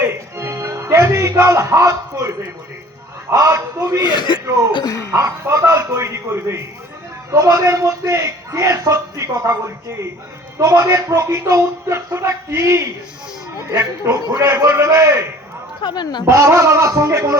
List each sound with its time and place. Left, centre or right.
0.0 s music: right
3.3 s a man's voice: right
4.0 s speech: left
4.7 s speech: left
5.1 s a man's voice: right
10.6 s speech: right
15.8 s speech: left
16.3 s speech: right